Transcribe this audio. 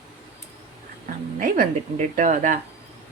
നന്നായി വന്നിട്ടുണ്ട് കേട്ടോ. അതാ.